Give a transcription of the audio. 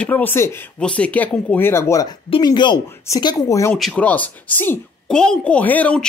Para você, você quer concorrer agora, domingão, você quer concorrer a um T-Cross? Sim, concorrer a um